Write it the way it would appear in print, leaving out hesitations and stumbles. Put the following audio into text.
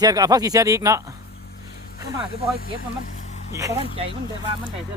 เสียนก็เอาผักสีเสียนอีกเนาะ มันมาสิบ่ค่อยเก็บ มันบ่ทันใจ มันได้ว่ามันได้เทื่อ